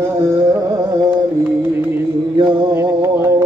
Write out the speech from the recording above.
آمين يا.